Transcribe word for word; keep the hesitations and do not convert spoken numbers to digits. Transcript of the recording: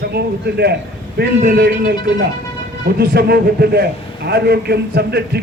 സമൂഹത്തിന്റെ പിൻനിരയിൽ നിൽക്കുന്ന പൊതുസമൂഹത്തിന്റെ ആരോഗ്യം സംരക്ഷിക്കുന്ന.